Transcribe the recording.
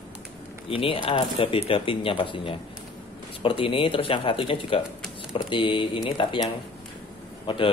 Ini ada beda pinnya pastinya. Seperti ini, terus yang satunya juga seperti ini, tapi yang model.